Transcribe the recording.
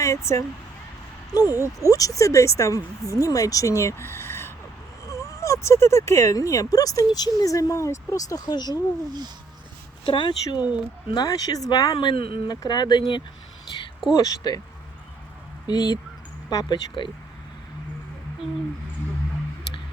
Ну, учиться десь там в Німеччині. Ну, це то таке. Ні, просто нічим не займаюсь, просто хожу, трачу наші з вами накрадені кошти її папочкою.